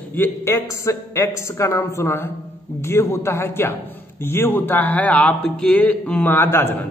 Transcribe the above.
ये x x का नाम सुना है, ये होता है क्या? ये होता है आपके मादा जनन।